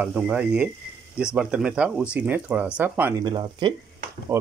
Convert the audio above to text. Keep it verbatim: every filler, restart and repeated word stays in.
डाल दूंगा। ये जिस बर्तन में था उसी में थोड़ा सा पानी मिला के और।